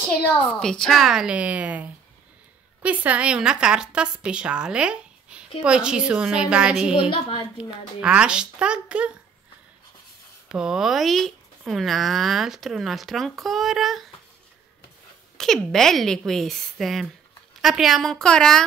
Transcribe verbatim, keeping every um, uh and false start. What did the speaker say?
Ce l'ho. Speciale. Questa è una carta speciale. Poi ci sono i vari hashtag. Poi un altro, un altro ancora. Che belle queste. Apriamo ancora?